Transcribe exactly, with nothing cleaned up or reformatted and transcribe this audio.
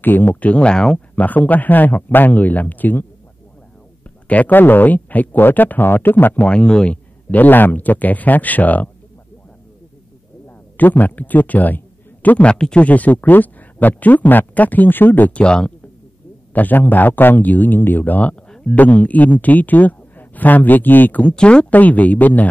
Kiện một trưởng lão mà không có hai hoặc ba người làm chứng. Kẻ có lỗi hãy quở trách họ trước mặt mọi người để làm cho kẻ khác sợ. Trước mặt Đức Chúa Trời, trước mặt Đức Chúa Giêsu Christ và trước mặt các thiên sứ được chọn, ta răn bảo con giữ những điều đó, đừng im trí trước, phàm việc gì cũng chớ tây vị bên nào.